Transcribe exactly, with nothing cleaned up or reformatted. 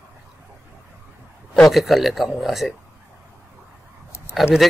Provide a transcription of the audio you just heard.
Okay कर लेता हूँ यहाँ से। अभी।